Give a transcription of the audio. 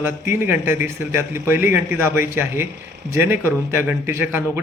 तीन घंट्या दिसतील, त्यातली पहिली घंटी दाबायची आहे, जेणेकरून त्या घंटीचे कान उघडे.